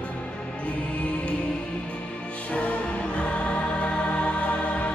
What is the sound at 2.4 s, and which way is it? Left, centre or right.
Music, left.